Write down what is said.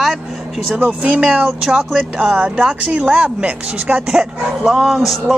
She's a little female chocolate Doxie Lab mix. She's got that long, slow